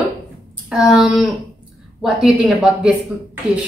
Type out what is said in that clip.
What do you think about this dish?